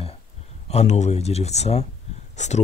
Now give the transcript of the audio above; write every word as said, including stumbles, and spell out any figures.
А новые деревца строят.